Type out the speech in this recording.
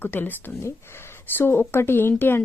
తెలుస్తుంది. సో ఒకటి ఏంటి అంటే.